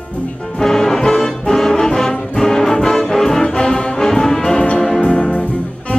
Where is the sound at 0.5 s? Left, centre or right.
Centre.